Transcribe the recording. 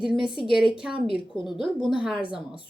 Edilmesi gereken bir konudur. Bunu her zaman